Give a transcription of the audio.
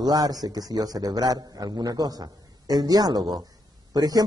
Saludarse, qué sé yo, celebrar alguna cosa. El diálogo. Por ejemplo,